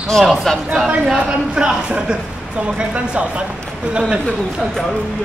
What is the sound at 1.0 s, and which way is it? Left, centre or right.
Speech, centre.